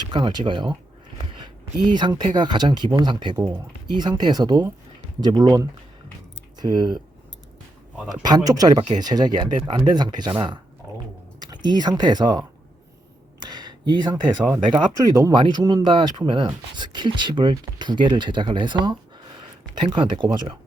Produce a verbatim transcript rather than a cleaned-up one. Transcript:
십 강을 찍어요. 이 상태가 가장 기본 상태고, 이 상태에서도 이제 물론 그 아, 나 반쪽짜리밖에 제작이 안 된, 안 된 상태잖아. 어우. 이 상태에서 이 상태에서 내가 앞줄이 너무 많이 죽는다 싶으면은 스킬 칩을 두 개를 제작을 해서 탱커한테 꼽아줘요.